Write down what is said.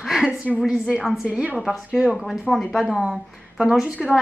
Si vous lisez un de ses livres, parce que encore une fois on n'est pas dans... Enfin, jusque dans